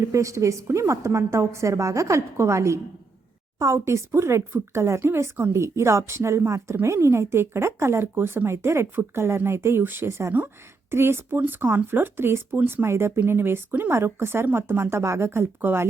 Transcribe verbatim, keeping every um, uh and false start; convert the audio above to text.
Paste వేసుకుని మొత్తం అంతా ఒకసారి బాగా కలుపుకోవాలి. పావు tea spoon red food కలర్ని వేసుకోండి. ఇది ఆప్షనల్ మాత్రమే. నేనైతే ఇక్కడ కలర్ కోసం అయితే రెడ్ ఫుడ్ కలర్ని అయితే యూస్ చేశాను. Three spoons cornflour, three spoons మైదా పిండిని వేసుకుని మరొక్కసారి మొత్తం అంతా బాగా కలుపుకోవాలి.